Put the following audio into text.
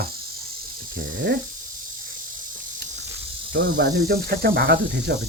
이렇게. 또 만약에 좀 살짝 막아도 되죠.